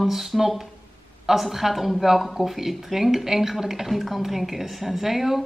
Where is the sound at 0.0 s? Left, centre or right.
Centre.